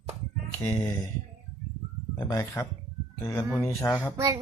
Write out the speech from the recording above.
โอเค บ๊ายบายครับ เจอกันพรุ่งนี้เช้าครับ เหมือน